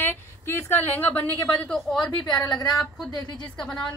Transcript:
कि इसका लहंगा बनने के बाद तो और भी प्यारा लग रहा है। आप खुद देख लीजिए इसका बना।